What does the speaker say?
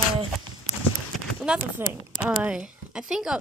Another thing, I think